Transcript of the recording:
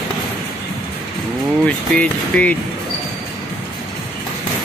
Ooh, speed, speed.